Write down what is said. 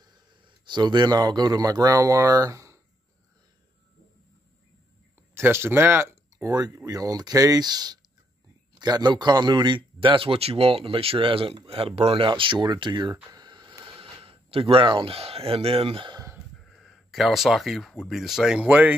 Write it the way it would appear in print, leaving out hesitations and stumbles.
So then I'll go to my ground wire, testing that, or, you know, on the case, got no continuity. That's what you want to make sure it hasn't had a burnout shorted to the ground. And then Kawasaki would be the same way.